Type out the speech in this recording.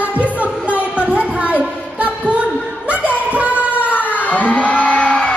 ที่สุดในประเทศไทยกับคุณณเดชน์ค่ะ ขอบคุณครับ